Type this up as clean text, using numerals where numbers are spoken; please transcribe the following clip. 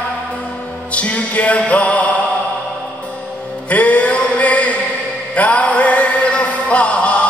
Together, help me carry the fire.